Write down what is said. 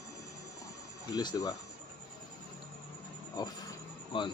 Bilis, di ba? Off, on.